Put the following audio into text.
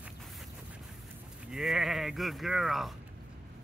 Yeah, good girl.